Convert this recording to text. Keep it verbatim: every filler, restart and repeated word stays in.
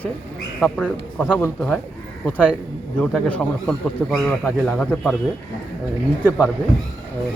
তারপরে কথা বলতে হয় কোথায় দেহটাকে সংরক্ষণ করতে পারবে বা কাজে লাগাতে পারবে, নিতে পারবে।